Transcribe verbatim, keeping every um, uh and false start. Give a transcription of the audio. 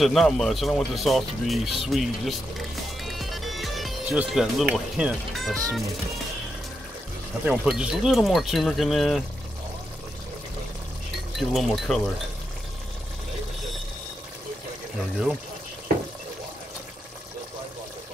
Not much. I don't want the sauce to be sweet. Just, just that little hint of sweet. I think I'll put just a little more turmeric in there. Give it a little more color. There we go.